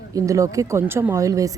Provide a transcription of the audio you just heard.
ఇందులోకి కొంచెం ఆయిల్ వేసి.